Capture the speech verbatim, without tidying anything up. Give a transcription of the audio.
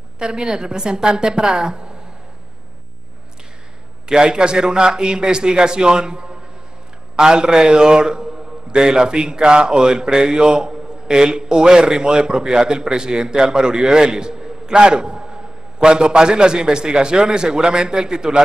Termine, representante Prada. Que hay que hacer una investigación alrededor de la finca o del predio El Ubérrimo de propiedad del presidente Álvaro Uribe Vélez. Claro, cuando pasen las investigaciones, seguramente el titular